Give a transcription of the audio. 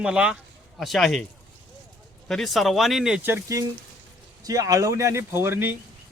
मला आशा आहे. तरी सर्वांनी नेचर किंगची आळवणी आणि फवारणी.